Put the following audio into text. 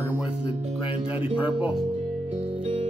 Working with the Granddaddy Purple.